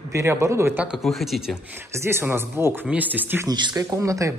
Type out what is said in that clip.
Переоборудовать так, как вы хотите. Здесь у нас блок вместе с технической комнатой.